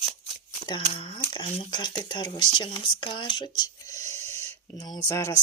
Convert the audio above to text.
Так, а ну карти Таро що нам скажуть? Ну, зараз.